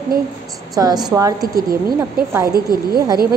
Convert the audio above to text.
अपने स्वार्थ के लिए, मीन अपने फ़ायदे के लिए हरे भरे।